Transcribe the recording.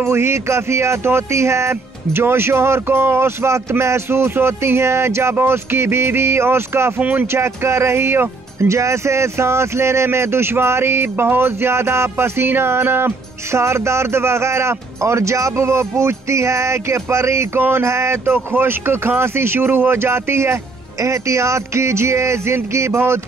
वही कैफियत होती है जो शोहर को उस वक्त महसूस होती है जब उसकी बीवी उसका फ़ोन चेक कर रही हो, जैसे सांस लेने में दुश्वारी, बहुत ज़्यादा पसीना आना, सर दर्द वगैरह। और जब वो पूछती है कि परी कौन है तो खुश्क खांसी शुरू हो जाती है। एहतियात कीजिए, ज़िंदगी बहुत।